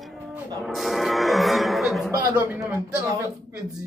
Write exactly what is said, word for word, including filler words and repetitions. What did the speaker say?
Fredi, fredi, pa dòmi non men, tèlman fè fredi.